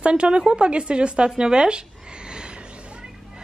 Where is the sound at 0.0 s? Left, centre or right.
Right.